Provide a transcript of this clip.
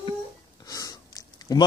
엄마.